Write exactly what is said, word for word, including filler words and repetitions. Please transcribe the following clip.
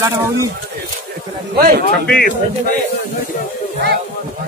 छब्बीस।